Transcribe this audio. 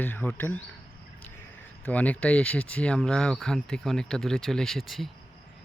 Hotel. তো অনেকটাই এসেছি আমরা, ওখান থেকে অনেকটা দূরে চলে এসেছি।